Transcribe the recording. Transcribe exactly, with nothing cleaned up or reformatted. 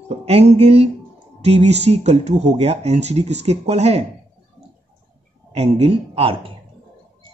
तो angle T B C equal to हो गया N C D किसके इक्वल है, एंगल are के।